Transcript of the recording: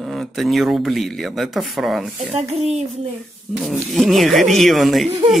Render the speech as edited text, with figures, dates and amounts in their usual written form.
Это не рубли, Лена, это франки. Это гривны. Ну, и не гривны, и